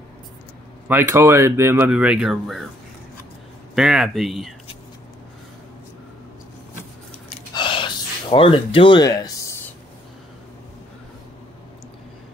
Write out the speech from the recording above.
My code might be regular rare. Better be. It's hard to do this.